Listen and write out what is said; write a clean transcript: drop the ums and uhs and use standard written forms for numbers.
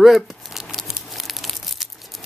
Rip.